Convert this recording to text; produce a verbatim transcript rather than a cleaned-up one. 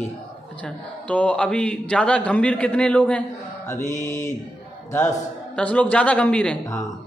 अच्छा, तो अभी ज़्यादा गंभीर कितने लोग हैं? अभी दस। दस लोग ज़्यादा गंभीर हैं। हाँ।